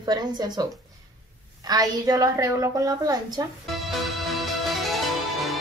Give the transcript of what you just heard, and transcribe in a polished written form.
Diferencia. So, ahí yo lo arreglo con la plancha.